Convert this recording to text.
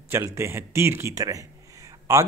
चलते हैं तीर की तरह। आगे।